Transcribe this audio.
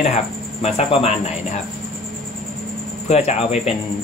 นะครับมาสักประมาณไหนนะครับ เพื่อจะเอาไปเป็น